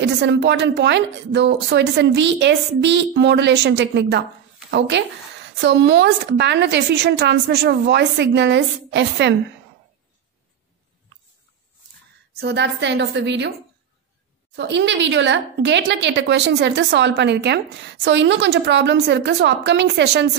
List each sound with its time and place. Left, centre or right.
0.0 s a woman's voice: right
12.4 s a woman's voice: right
14.5 s a woman's voice: right